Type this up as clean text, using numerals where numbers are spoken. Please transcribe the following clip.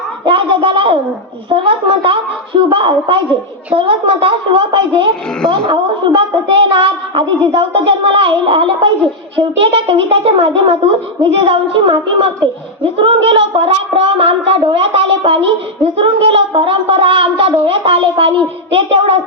या जगाला सर्वच म्हणतात शिवबा पाहिजे, सर्वच म्हणतात शिवबा पाहिजे, पण अहो शिवबा कसे येणार? आधी जिजाऊ तर जन्माला आलं पाहिजे. शेवटी एका कविताच्या माध्यमातून मी जिजाऊंची माफी मागते. विसरून गेलो पराक्रम, आमच्या डोळ्यात आले पाणी. विसरून गेलो परंपरा, आमच्या डोळ्यात आले पाणी. ते तेवढं.